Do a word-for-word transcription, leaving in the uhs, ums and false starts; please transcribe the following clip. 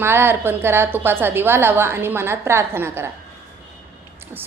माळा अर्पण करा, तुपाचा दिवा लावा आणि मनात प्रार्थना करा.